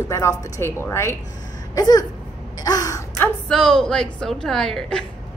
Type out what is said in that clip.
That off the table, right? It's just, I'm so, like, so tired.